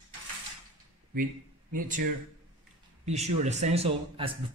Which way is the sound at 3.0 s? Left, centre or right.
Centre.